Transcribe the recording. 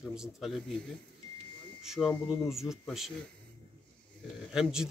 Talebiydi. Şu an bulunduğumuz Yurtbaşı hem Cide